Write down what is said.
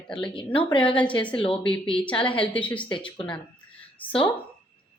ఎన్నో ప్రయోగాలు చేసి లో బీపీ, చాలా హెల్త్ ఇష్యూస్ తెచ్చుకున్నాను. సో